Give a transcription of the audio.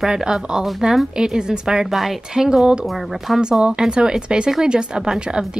Spread of all of them. It is inspired by Tangled or Rapunzel, and so it's basically just a bunch of